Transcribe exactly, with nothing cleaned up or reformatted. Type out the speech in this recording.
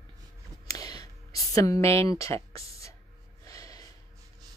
Semantics.